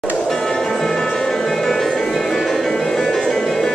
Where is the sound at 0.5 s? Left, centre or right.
Centre.